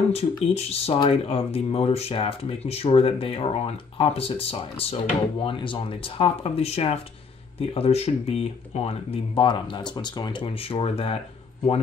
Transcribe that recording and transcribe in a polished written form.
To each side of the motor shaft, making sure that they are on opposite sides. So while one is on the top of the shaft, the other should be on the bottom. That's what's going to ensure that one